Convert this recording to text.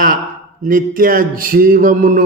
నిత్య జీవమును.